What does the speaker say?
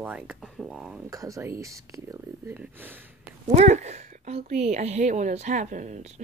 Like long, cause I use Skidalu's and work ugly. I hate when this happens.